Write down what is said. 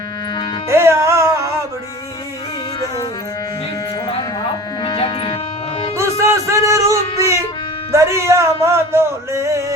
એ આવડી રે. દુશાસન રૂપી દરિયામાં દોલે.